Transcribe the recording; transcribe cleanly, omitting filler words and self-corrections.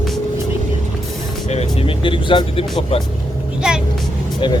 Evet, yemekleri güzeldi değil mi Toprak? Güzel. Evet.